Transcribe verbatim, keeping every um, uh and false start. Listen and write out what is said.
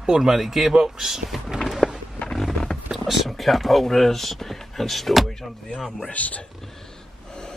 Automatic gearbox, some cup holders and storage under the armrest.